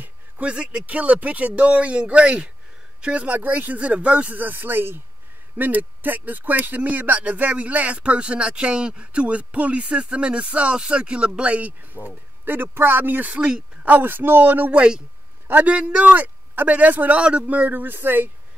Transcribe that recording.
Quizzic the killer, picture Dorian Gray. Transmigrations of the verses I slay. Men detectives question me about the very last person I chained to his pulley system and his saw circular blade. Whoa. They deprived me of sleep. I was snoring away. I didn't do it. I bet that's what all the murderers say.